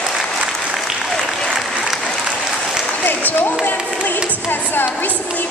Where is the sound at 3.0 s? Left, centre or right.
Left.